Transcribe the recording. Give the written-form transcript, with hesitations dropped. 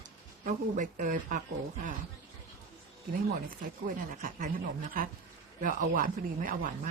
เต้าหู้ใบเตยปลาโกค่ะ กินให้หมดในใช้กล้วยนั่นแหละค่ะทานขนมนะคะ เราเอาหวานพอดีไม่เอาหวานมาก